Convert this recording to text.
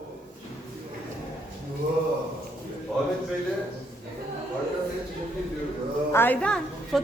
Ahmet Bey'le Hakan Bey'e teşekkür ediyorum. Aydan.